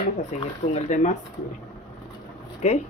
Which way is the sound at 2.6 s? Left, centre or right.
Left.